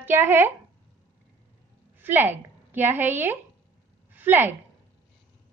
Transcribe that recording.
क्या है? फ्लैग। क्या है ये? फ्लैग।